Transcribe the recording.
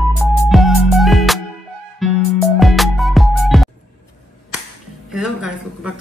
Hello guys, welcome back.